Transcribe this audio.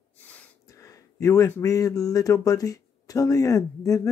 You with me, little buddy, till the end.